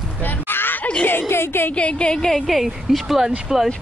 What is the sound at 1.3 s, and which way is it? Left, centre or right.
Speech, left.